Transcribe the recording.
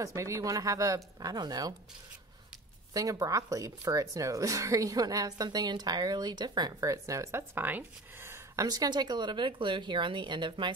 Maybe you want to have a, I don't know, thing of broccoli for its nose, or you want to have something entirely different for its nose. That's fine. I'm just going to take a little bit of glue here on the end of my